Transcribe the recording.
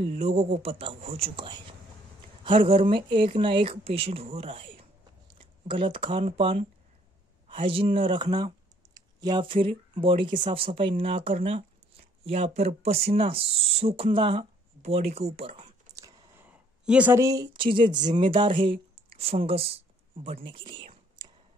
लोगों को पता हो चुका है। हर घर में एक ना एक पेशेंट हो रहा है। गलत खान पान, हाइजीन न रखना, या फिर बॉडी की साफ सफाई ना करना, या फिर पसीना सूखना बॉडी के ऊपर, ये सारी चीज़ें जिम्मेदार है फंगस बढ़ने के लिए।